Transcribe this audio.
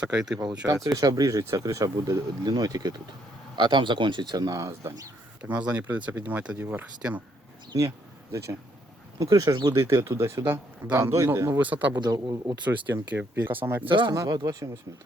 Така йти, виходить. Там Крыша обріжеться, крыша буде длиною тільки тут. А там закінчиться на зданні. Так на зданні прийдеться піднімати тоді вверх стіну. Ні, зачем? Ну, крыша ж буде йти оттуда сюди. Там Да, ну, дойде. Ну, висота буде у цієї стінки така сама, як ця стіна. Да, 2 2 чимось метрів.